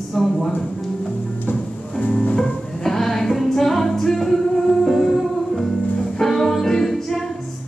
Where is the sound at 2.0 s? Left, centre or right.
Left.